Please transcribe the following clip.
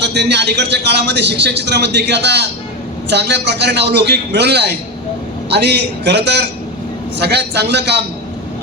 त्यांनी अलीकडच्या काळामध्ये शिक्षण क्षेत्रामध्ये देखील आता चांगल्या प्रकारे नावलौकिक मिळवलेलं आहे आणि खरं तर सगळ्यात चांगलं काम.